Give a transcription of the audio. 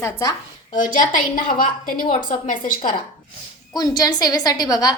ज्या ताईंना हवा त्यांनी व्हॉट्सअप मेसेज करा. कुंचन सेवेसाठी बघा.